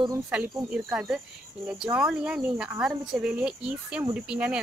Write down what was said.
சலிப்பும் இருக்காது. நீங்கள் ஜாலியாக நீங்கள் ஆரம்பித்த வேலையை ஈஸியாக முடிப்பீங்கன்னு.